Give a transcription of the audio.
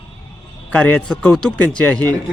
कार्याचं कौतुक त्यांचे आहे.